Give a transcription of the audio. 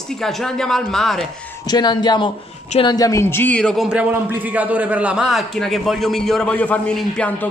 Ce ne andiamo al mare, ce ne andiamo in giro, compriamo l'amplificatore per la macchina, che voglio migliore, voglio farmi un impianto.